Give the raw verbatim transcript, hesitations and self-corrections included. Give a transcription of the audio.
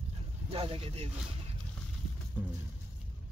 जा जाके देख। हम्म।